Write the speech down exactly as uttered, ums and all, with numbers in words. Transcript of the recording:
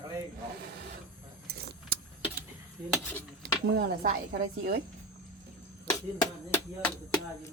เมื่อละใส่เขาได้สิเอ้ย ที่มันเนี่ยเที่ยวไปจ้าอยู่